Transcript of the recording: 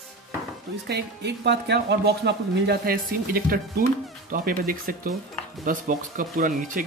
तो इसका एक बात क्या, और बॉक्स में आपको मिल जाता है SIM ejector tool. तो आप यहाँ पे देख सकते हो बस बॉक्स का पूरा नीचे।